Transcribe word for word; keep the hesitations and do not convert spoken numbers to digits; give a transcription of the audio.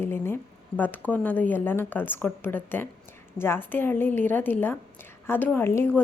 ಬದುಕು ಅನ್ನೋದು ಎಲ್ಲನೂ ಕಲಿಸ್ಕೊಟ್ಬಿಡುತ್ತೆ. ಜಾಸ್ತಿ ಹಳ್ಳೀಲಿ ಇರೋದಿಲ್ಲ, ಆದರೂ ಹಳ್ಳಿಗೆ.